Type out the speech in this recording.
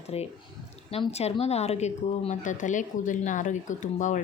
ರೀ. ನಮ್ಮ ಚರ್ಮದ ಆರೋಗ್ಯಕ್ಕೂ ಮತ್ತು ತಲೆ ಕೂದಲಿನ ಆರೋಗ್ಯಕ್ಕೂ ತುಂಬ.